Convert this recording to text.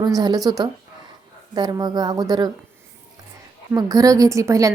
झालंच होतं. तर मग अगोदर मग घरं घेतली पहिल्यांदा.